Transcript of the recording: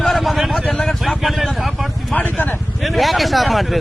ಮಾತು ಎಲ್ಲ ಕಡೆ ಸ್ಟಾಪ್ ಮಾಡಿದ್ದಾನೆ. ಯಾಕೆ ಸ್ಟಾಪ್ ಮಾಡ್ಬೇಕು?